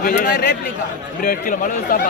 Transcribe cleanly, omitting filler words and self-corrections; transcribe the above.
No hay réplica. Pero es que lo malo de esta.